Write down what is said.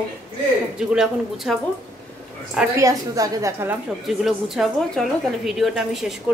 সবজিগুলো এখন গুছাবো, আর পেঁয়াজটা তো আগে দেখালাম, সবজিগুলো গুছাবো। চলো তাহলে ভিডিওটা আমি শেষ করি।